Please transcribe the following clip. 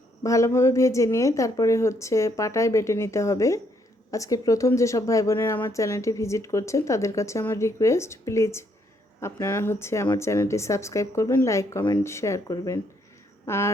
ভালোভাবে ভেজে নিয়ে তারপরে হচ্ছে পাটায় বেটে নিতে হবে। আজকে প্রথম যেসব ভাই বোনেরা আমার চ্যানেলটি ভিজিট করছেন তাদের কাছে আমার রিকোয়েস্ট, প্লিজ আপনারা হচ্ছে আমার চ্যানেলটি সাবস্ক্রাইব করবেন, like, comment, share করবেন। আর